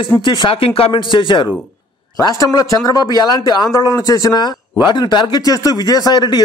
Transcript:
ఉద్దేశించి shocking comments చేశారు. రాష్ట్రంలో చంద్రబాబు ఎలాంటి ఆందోళనలు చేసినా వాటిని టార్గెట్ చేస్తూ విజయసాయిరెడ్డి.